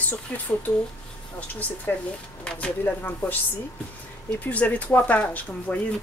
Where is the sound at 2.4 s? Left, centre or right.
Centre.